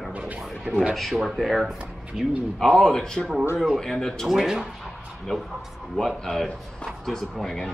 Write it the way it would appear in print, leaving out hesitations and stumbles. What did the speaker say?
I would have wanted. Hit that short there. You. Oh, the chipperoo and the twin. Nope. What a disappointing ending.